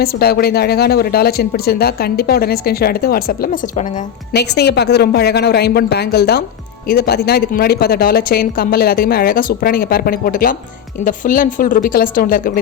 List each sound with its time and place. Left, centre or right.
0.0 s a woman's voice: left